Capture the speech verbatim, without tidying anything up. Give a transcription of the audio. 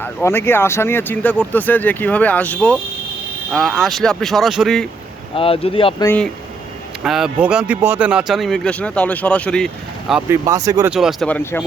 অনেকে আশা নিয়ে চিন্তা করতেছে যে কিভাবে আসবো। আসলে আপনি সরাসরি যদি আপনি ভোগান্তি পোহাতে না চান ইমিগ্রেশনে, তাহলে সরাসরি আপনি বাসে করে চলে আসতে পারেন।